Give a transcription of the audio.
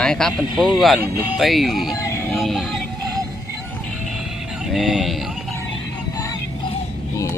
ไหนครับเพื่อนๆลูกตี้นี่ นี่ นี่